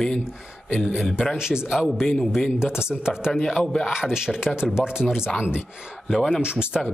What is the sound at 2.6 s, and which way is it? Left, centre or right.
Speech, centre.